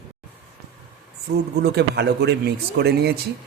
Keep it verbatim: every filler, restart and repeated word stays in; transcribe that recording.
ফ্রুটগুলোকে ভালো করে মিক্স করে নিয়েছি।